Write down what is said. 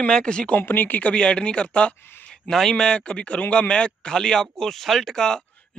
मैं किसी कंपनी की कभी ऐड नहीं करता, ना ही मैं कभी करूँगा। मैं खाली आपको सल्ट का